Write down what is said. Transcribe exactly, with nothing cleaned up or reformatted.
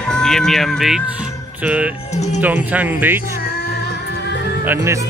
Yim Yam Beach to Dongtan Beach, and this